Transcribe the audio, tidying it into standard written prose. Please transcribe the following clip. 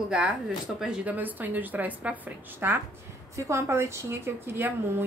Lugar, já estou perdida, mas estou indo de trás pra frente, tá? Ficou uma paletinha que eu queria muito.